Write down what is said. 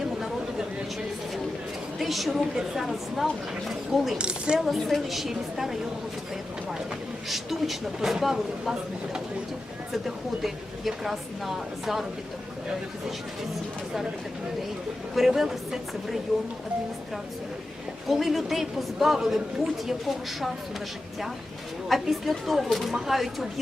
Народові робочі місця. Те, що роблять зараз з нами, коли села, селища і міста районного підпорядкування штучно позбавили власних доходів, це доходи якраз на заробіток фізичних осіб, на заробіток людей, перевели все це в районну адміністрацію. Коли людей позбавили будь-якого шансу на життя, а після того вимагають об'єднання.